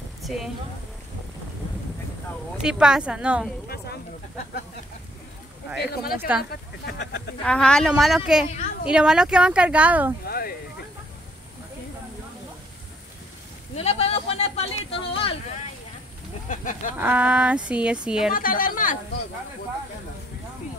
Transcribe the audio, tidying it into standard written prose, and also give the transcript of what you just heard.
Sí. Sí pasa, no. A ver cómo está. Ajá, lo malo que... Y lo malo que van cargados. No le podemos poner palitos o algo. Ah, sí, es cierto. Vamos a tardar más.